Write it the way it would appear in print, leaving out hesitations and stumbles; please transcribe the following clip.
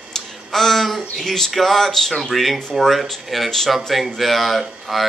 He's got some breeding for it, and it's something that